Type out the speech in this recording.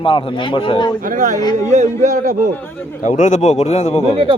Member সাহেব। উড়ে দেবো, গড়ে দেবো।